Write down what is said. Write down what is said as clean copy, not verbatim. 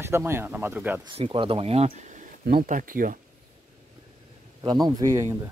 Da manhã, na madrugada, 5 horas da manhã, não tá aqui, ó. Ela não veio ainda.